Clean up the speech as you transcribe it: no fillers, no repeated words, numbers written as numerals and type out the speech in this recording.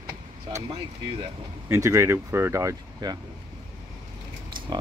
So I might do that one. Integrated for Dodge, yeah.